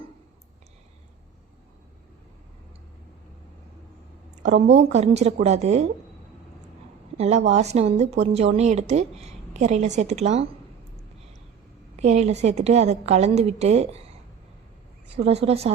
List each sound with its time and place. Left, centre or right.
4.8 s a woman's voice: right
7.2 s a woman's voice: right
11.9 s a woman's voice: right
15.1 s a woman's voice: right